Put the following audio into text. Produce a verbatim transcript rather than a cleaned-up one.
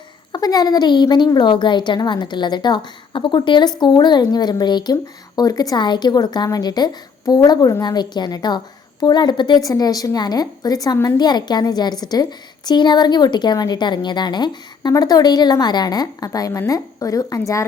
അപ്പോൾ ഞാനിന്നൊരു ഈവനിങ് വ്ളോഗായിട്ടാണ് വന്നിട്ടുള്ളത് കേട്ടോ. അപ്പോൾ കുട്ടികൾ സ്കൂൾ കഴിഞ്ഞ് വരുമ്പോഴേക്കും അവർക്ക് ചായക്ക് കൊടുക്കാൻ വേണ്ടിയിട്ട് പൂള പുഴുങ്ങാൻ വെക്കുകയാണ് കേട്ടോ. പൂള അടുപ്പത്ത് വെച്ചതിന് ശേഷം ഞാൻ ഒരു ചമ്മന്തി അരയ്ക്കാമെന്ന് വിചാരിച്ചിട്ട് ചീനാപറങ്കി പൊട്ടിക്കാൻ വേണ്ടിയിട്ട് ഇറങ്ങിയതാണ്. നമ്മുടെ തൊടിയിലുള്ള മരമാണ്. അപ്പോൾ അതിന്മേന്ന് ഒരു അഞ്ചാറ്.